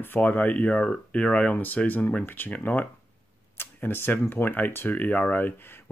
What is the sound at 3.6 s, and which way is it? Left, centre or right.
Speech, left.